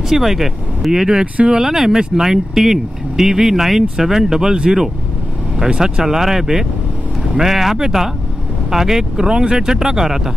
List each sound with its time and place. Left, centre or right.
0.1 s speech: centre
1.2 s speech: right
1.5 s speech: centre
5.6 s speech: right
6.0 s speech: centre